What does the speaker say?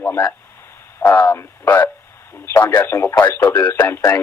Limit. But so I'm guessing we'll probably still do the same thing.